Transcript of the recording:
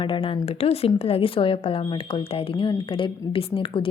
ಮಾಡೋಣ ಅಂದ್ಬಿಟ್ಟು ಸಿಂಪಲಾಗಿ ಸೋಯಾ ಪಲಾವ್ ಮಾಡ್ಕೊಳ್ತಾ ಇದ್ದೀನಿ. ಒಂದು ಕಡೆ ಬಿಸಿನೀರು ಕುದಿ.